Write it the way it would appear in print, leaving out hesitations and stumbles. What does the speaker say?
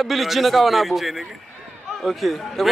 Billie Jean ka wana bo. Ok.